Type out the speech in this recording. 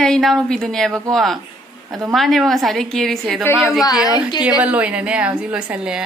ꯑꯩ ꯏꯅꯥꯎꯅꯨꯄꯤꯗꯨꯅꯦꯕꯀꯣ. ꯑꯗꯣ ꯃꯥꯅꯦꯕ ꯉꯁꯥꯏꯗꯩ ꯀꯦꯔꯤꯁꯦ. ꯑꯗꯣ ꯃꯥ ꯍꯧꯖꯤꯛ ꯀꯦꯕ ꯂꯣꯏꯅꯅꯦ ꯍꯧꯖꯤꯛ ꯂꯣꯏꯁꯜꯂꯦ.